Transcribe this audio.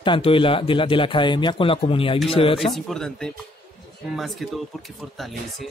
Tanto de la academia con la comunidad y viceversa. Es importante más que todo porque fortalece.